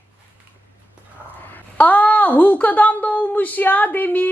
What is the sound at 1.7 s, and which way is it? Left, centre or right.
A woman's voice, left.